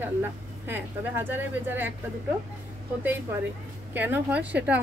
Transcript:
আল্লাহ। হ্যাঁ, তবে হাজারে বেজারে একটা দুটো হতেই পারে, কেন হয় সেটা।